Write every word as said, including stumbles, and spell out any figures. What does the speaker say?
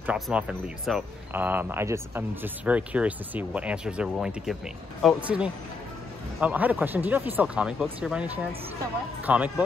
Drops them off and leaves. So um, I just, I'm just very curious to see what answers they're willing to give me. Oh, excuse me. Um, I had a question. Do you know if you sell comic books here by any chance? So what? Comic books?